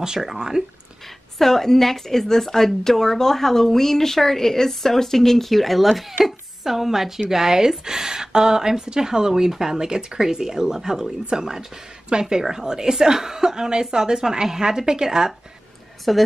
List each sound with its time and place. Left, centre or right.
0.2 s speech: centre
1.0 s a woman's voice: centre
9.8 s a woman's voice: right
16.1 s a woman's voice: centre